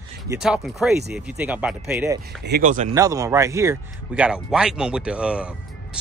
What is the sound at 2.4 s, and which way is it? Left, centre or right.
Speech, right.